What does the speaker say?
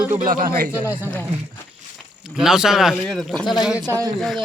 युट्यूबला सांगायचं. नाव सांगा. चला, हे काय, जाऊ द्या.